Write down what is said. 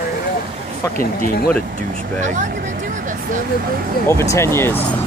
Fucking Dean, what a douchebag. How long have you been doing this stuff? Over 10 years.